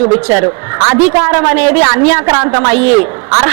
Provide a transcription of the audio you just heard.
చూపించారు. అధికారం అనేది అన్యాక్రాంతం అయ్యి.